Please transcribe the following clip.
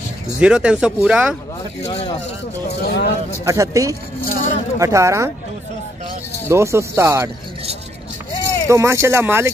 0300 पूरा 38 18 267। तो माशाल्लाह मालिक।